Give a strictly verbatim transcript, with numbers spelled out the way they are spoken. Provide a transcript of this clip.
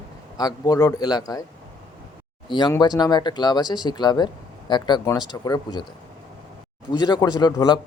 আকবর road এলাকায় young batch নামে একটা ক্লাব আছে, সেই ক্লাবের একটা গণেশ ঠাকুরের পুজোতে। পুজোটা করেছিল ঢোলক।